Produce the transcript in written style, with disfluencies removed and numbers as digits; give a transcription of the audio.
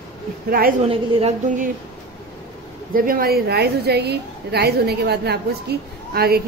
Rice होने के लिए रख दूंगी। जब ये हमारी राइस हो जाएगी, राइस होने के बाद मैं आपको इसकी आगे की।